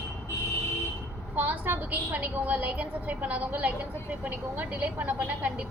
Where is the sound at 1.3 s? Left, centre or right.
Right.